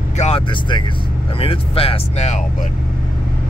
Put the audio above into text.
God, this thing is, I mean, it's fast now, but.